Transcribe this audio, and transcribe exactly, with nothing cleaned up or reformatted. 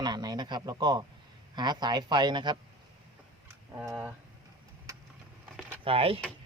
นาดไหนนะครับ แล้วก็ หาสายไฟนะครับ อ่า สาย